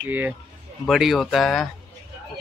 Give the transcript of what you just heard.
ये बड़ी होता है।